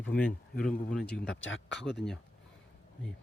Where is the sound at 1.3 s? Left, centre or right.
Left.